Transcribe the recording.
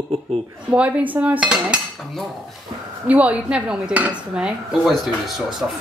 Why are you being so nice to me? I'm not. You are, you'd never normally do this for me. Always do this sort of stuff.